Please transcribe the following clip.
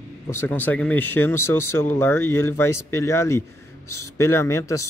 Você consegue mexer no seu celular e ele vai espelhar ali. O espelhamento é